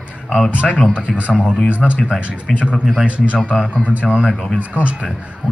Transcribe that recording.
Ale przegląd takiego samochodu jest znacznie tańszy, jest pięciokrotnie tańszy niż auta konwencjonalnego, więc koszty.